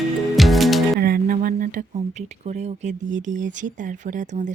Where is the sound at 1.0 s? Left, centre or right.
Right.